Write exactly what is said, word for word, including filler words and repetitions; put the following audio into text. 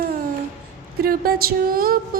కృపచూపు.